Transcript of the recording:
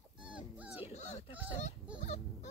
Silvahotaksa.